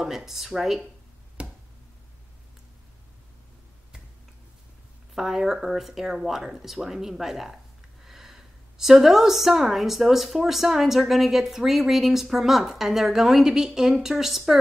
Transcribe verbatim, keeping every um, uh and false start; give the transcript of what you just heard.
Elements, right? Fire, earth, air, water is what I mean by that. So those signs, those four signs are gonna get three readings per month, and they're going to be interspersed.